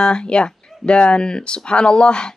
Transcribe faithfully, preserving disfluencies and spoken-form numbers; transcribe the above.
ya. Dan subhanallah.